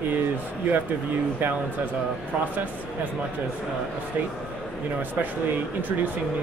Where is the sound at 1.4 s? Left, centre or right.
Right.